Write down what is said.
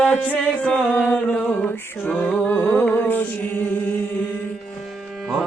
আছে কল শশী।